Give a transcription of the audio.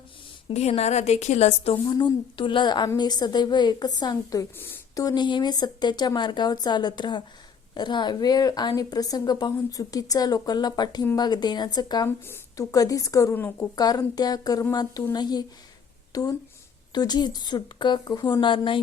घेणारा देखील असतो. म्हणून तुला आम्ही सदैव एकच सांगतोय, तू नेहमी सत्याच्या मार्गावर चालत राहा. वेळ आणि प्रसंग पाहून चुकीच्या लोकांना पाठिंबा देण्याचं काम तू कधीच करू नको, कारण त्या कर्मातूनही तुझी सुटका होणार नाही.